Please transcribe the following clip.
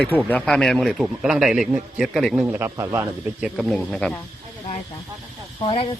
เลขธูปแล้วพาแม่มือเลขธูปกำลังได้เลข7กับเลข1นะครับคาดว่าน่าจะเป็น7กับ1นะครับ ได้จ้ะ ขอได้.